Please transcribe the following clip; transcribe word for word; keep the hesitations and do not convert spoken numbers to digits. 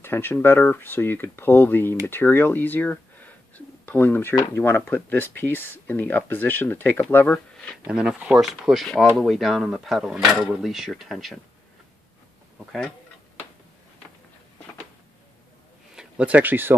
Tension better so you could pull the material easier. Pulling the material, you want to put this piece in the up position, the take-up lever, and then of course push all the way down on the pedal, and that'll release your tension. Okay? Let's actually sew.